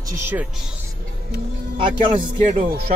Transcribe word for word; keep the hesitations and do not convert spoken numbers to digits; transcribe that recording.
T-shirts. Aqui à nossa esquerda o